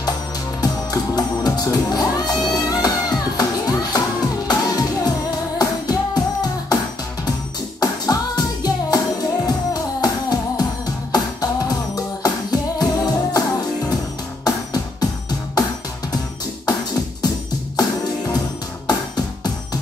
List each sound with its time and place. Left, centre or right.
0.6 s music: left
7.8 s music: left
17.7 s music: left